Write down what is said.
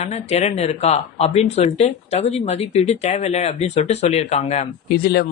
திறன் இருக்கா அப்படின்னு சொல்லிட்டு தகுதி மதிப்பீடு தேவையில்லை அப்படின்னு சொல்லிட்டு சொல்லியிருக்காங்க. இதுல.